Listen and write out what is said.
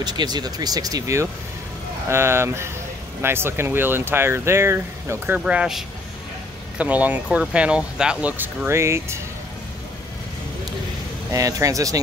Which gives you the 360 view. Nice looking wheel and tire there, no curb rash. Coming along the quarter panel, that looks great. And transitioning